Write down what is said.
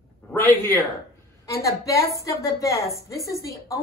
Right here. And the best of the best. This is the